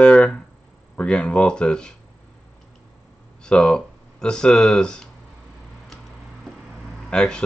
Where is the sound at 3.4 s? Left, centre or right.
Centre.